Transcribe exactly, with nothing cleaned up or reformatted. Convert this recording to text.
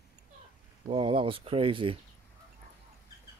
Wow, that was crazy.